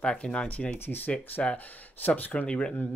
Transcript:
Back in 1986, subsequently written